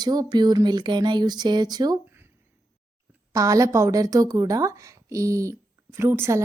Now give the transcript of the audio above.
Pure milk అయినా use చేయొచ్చు. పాల పౌడర్తో కూడా ఈ ఫ్రూట్ సలాడ్.